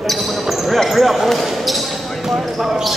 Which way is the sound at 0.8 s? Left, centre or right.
Centre.